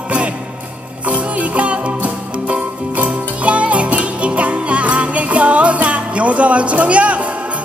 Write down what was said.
スイカ、焼きイカ揚げ餃子。餃子は宇都宮。